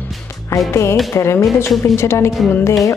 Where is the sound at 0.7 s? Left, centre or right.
Left.